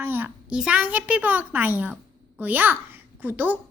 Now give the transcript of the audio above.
이상 해피붕어빵이었고요. 구독,